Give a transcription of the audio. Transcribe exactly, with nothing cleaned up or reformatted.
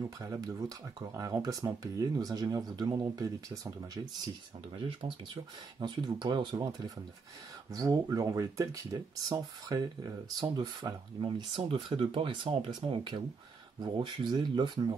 Au préalable de votre accord. Un remplacement payé, nos ingénieurs vous demanderont de payer les pièces endommagées, si c'est endommagé je pense bien sûr, et ensuite vous pourrez recevoir un téléphone neuf. Vous le renvoyez tel qu'il est, sans frais, euh, sans de, alors ils m'ont mis sans de frais de port et sans remplacement au cas où vous refusez l'offre numéro.